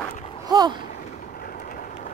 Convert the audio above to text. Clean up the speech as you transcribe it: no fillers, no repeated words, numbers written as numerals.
هو.